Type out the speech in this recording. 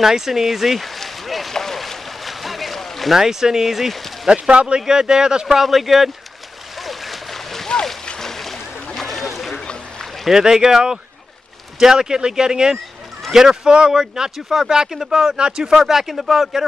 Nice and easy. Nice and easy. That's probably good there. That's probably good. Here they go. Delicately getting in. Get her forward. Not too far back in the boat. Not too far back in the boat. Get her.